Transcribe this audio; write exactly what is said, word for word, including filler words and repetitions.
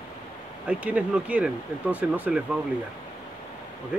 Hay quienes no quieren, entonces no se les va a obligar. ¿Ok?